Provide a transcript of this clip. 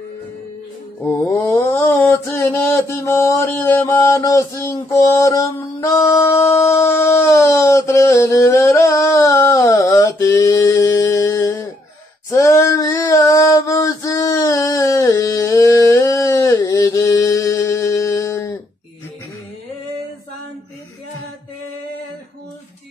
Ut sine timore de mano cincorum nostre liberati serviamus. Sanctitate.